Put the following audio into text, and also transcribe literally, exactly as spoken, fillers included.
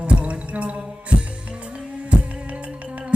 ดจงเห็นใจ